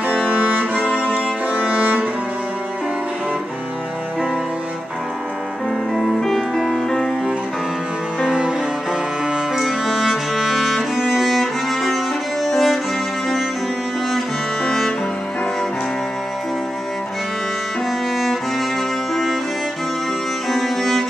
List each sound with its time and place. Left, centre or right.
5.9 s music: centre
8.3 s cello: right
9.6 s music: centre
14.1 s cello: centre
20.4 s music: centre